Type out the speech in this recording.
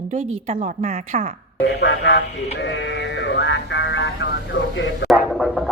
ด้วยดีตลอดมาค่ะ ปะทักขิเน